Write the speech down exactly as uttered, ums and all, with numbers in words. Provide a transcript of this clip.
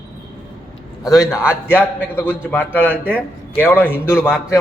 అర్థమైంది? ఆధ్యాత్మికత గురించి మాట్లాడాలంటే కేవలం హిందువులు మాత్రమే.